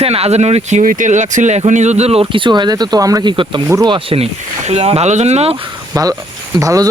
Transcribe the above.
আজানুর কি হইতে লাগছিল, এখনই যদি ওর কিছু হয়ে যেত তো আমরা কি করতাম? গুরু আসেনি ভালো জন্য, ভালো ভালো।